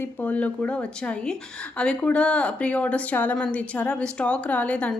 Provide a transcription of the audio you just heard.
పర్ల్లో కూడా వచ్చాయి. అవి కూడా ప్రీ ఆర్డర్స్ చాలామంది ఇచ్చారు. అవి స్టాక్ రాలేదండి.